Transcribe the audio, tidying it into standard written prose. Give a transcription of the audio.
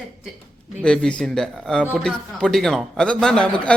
ബേബീസിന്റെ പൊട്ടിക്കണോ? അത് വേണ്ട നമുക്ക്.